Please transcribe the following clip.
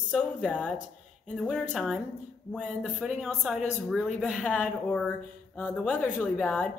So that in the wintertime, when the footing outside is really bad or the weather's really bad,